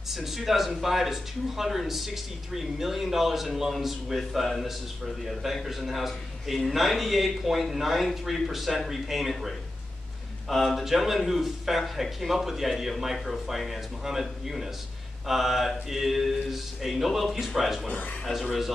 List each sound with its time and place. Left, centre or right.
0.1 s speech: centre
17.8 s speech: left
18.2 s speech: centre